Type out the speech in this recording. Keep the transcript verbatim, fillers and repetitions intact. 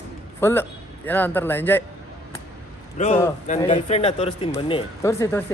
Full ಏನೋ ಅಂತಾರಲ್ಲ, enjoy. Bro, ನನ್ನ ಗರ್ಲ್ ಫ್ರೆಂಡ್ ತೋರಿಸ್ತೀನಿ ಬನ್ನಿ. ತೋರಿಸಿ ತೋರಿಸಿ.